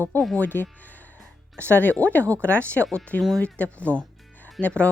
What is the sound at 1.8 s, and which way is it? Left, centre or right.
Speech, left.